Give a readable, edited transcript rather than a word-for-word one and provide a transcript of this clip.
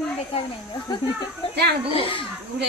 ଦେଖା ବି ନାଇଁ। ଜାଣବୁ।